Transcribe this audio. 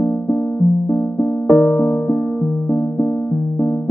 (no speech)